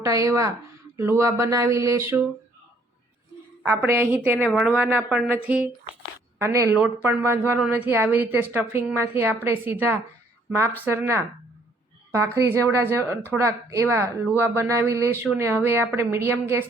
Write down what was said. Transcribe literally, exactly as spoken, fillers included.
એવા લુવા બનાવી લેશું. આપણે અહીં તેને વણવાના પણ નથી અને લોટ પણ બાંધવાનો નથી. આવી રીતે સ્ટફિંગમાંથી આપણે સીધા માપસરના ભાખરી જેવડા થોડાક એવા લુવા બનાવી લેશું ને હવે આપણે મીડિયમ ગેસ.